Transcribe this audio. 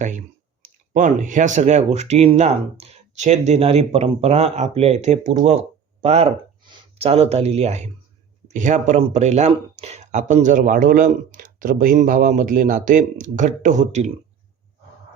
काही. पण ह्या सगळ्या गोष्टींना छेद देणारी परंपरा आपल्या इथे पूर्वापार चालत आलेली आहे. ह्या परंपरेला आपण जर वाढवलं तर बहीण भावामधले नाते घट्ट होतील.